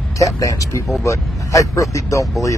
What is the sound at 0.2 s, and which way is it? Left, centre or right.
Speech, left.